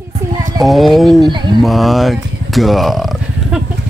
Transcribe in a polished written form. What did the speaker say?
Oh my God.